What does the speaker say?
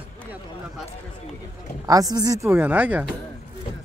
Asfizit bo'lgan aka.